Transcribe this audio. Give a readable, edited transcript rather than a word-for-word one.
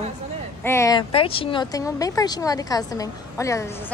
É, pertinho. Eu tenho um bem pertinho lá de casa também. Olha,